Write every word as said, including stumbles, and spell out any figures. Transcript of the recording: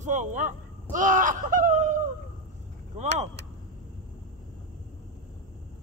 For what? Come on.